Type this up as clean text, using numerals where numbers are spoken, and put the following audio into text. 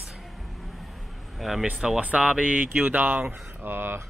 Mr. Wasabi, Gyudon.